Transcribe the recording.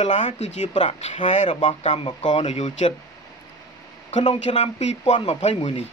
ល្លារគឺជាប្រាក់ខែរបស់កម្មករនិយោជិតក្នុងឆ្នាំ2021នេះ។